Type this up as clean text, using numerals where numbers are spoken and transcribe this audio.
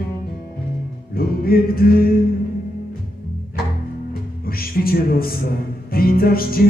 Lubię, gdy o świcie rosa witasz dzień.